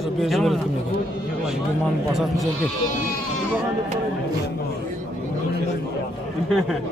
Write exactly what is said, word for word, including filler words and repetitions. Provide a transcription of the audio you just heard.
Беріп жібереді екен мінекей. Жиырманы басатын жер.